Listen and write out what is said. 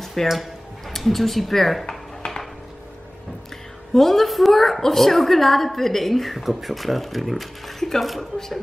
Peer. Juicy pear. Hondenvoer of chocoladepudding? Ik hoop chocoladepudding. Ik hoop ook.